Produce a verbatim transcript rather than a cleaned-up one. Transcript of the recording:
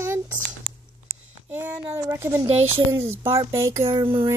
And other recommendations is Bart Baker, Miranda.